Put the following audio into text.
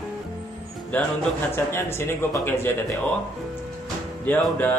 Dan untuk headsetnya di sini gue pakai ZTO. Dia udah